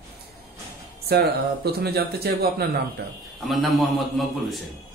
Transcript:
Sir, প্রথমে জানতে চাইবো আপনার নামটা। আমার নাম মোহাম্মদ মকবুল হোসেন।